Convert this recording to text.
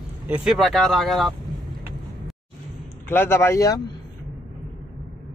इसी प्रकार अगर आप क्लच दबाइए आप।